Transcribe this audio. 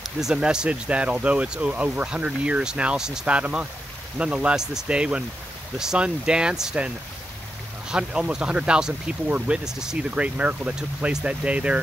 This is a message that, although it's over 100 years now since Fatima, nonetheless, this day when the sun danced and almost 100,000 people were witness to see the great miracle that took place that day there.